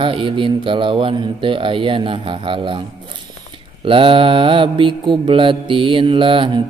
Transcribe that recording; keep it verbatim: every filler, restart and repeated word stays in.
Hailin kalawan henteu ayana hahalang. La bikublatin la.